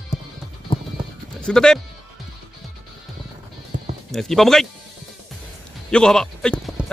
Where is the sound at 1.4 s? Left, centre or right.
Centre.